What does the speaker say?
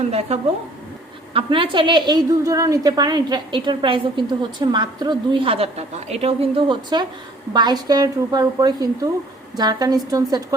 দেখাবো। আপনারা চাইলে এই দুলজোড়াও নিতে পারেন। এটার প্রাইসও কিন্তু হচ্ছে মাত্র 2000 টাকা। এটাও কিন্তু হচ্ছে 22 ক্যারেট রূপার উপরে কিন্তু ঝাড়খান্ড স্টোন সেট করা।